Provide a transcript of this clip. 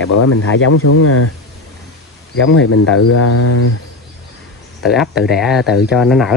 Bữa mình thả giống xuống, giống thì mình tự ấp, tự đẻ, tự cho nó nở.